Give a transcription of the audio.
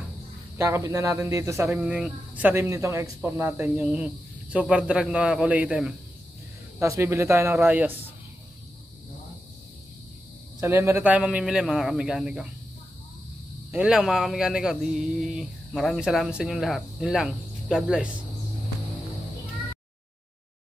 Kakabit na natin dito sa rim nitong X4 natin yung super drag na kulay itim. Tapos bibili tayo ng rayos. Sa Lemery tayo mamimili, mga kamekaniko. Ayun lang, mga kamekaniko, di maraming salamat sa inyong lahat. Yun lang. God bless.